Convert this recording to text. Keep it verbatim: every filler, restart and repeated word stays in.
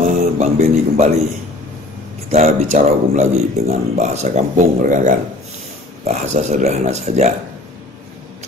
Bang Benny kembali. Kita bicara hukum lagi dengan bahasa kampung, rekan-rekan. Bahasa sederhana saja.